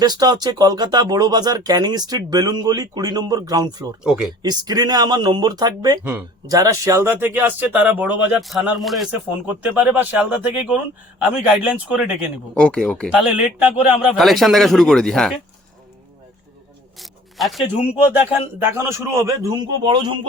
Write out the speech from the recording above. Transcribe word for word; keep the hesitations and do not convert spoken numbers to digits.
অ্যাড্রেসটা হচ্ছে কলকাতা বড় বাজার, ক্যানিং স্ট্রিট, বেলুনগলি, কুড়ি নম্বর গ্রাউন্ড ফ্লোর। ওকে। স্ক্রিনে আমার নম্বর থাকবে। হুম। যারা শিয়ালদা থেকে আসছে, তারা বড় বাজার থানার মোড়ে এসে ফোন করতে পারে বা শিয়ালদা থেকেই করুন, আমি গাইডলাইন্স করে ডেকে নিব। ওকে ওকে তাহলে লেট না করে আমরা Collection দেখা শুরু করে দিই, হ্যাঁ। Okay? আজকে ঝুমকো দেখান দেখানো শুরু হবে। ঝুমকো, বড় ঝুমকো।